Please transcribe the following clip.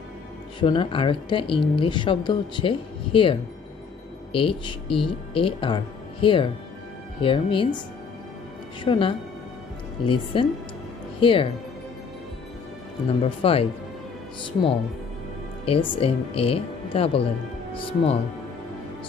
শোনার আরেকটা English শব্দ হচ্ছে hear, HEAR, hear. Hear means শোনা। Listen, hear. Number 5, small, SMALL, small.